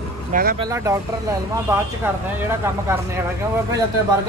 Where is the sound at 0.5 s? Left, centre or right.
Centre.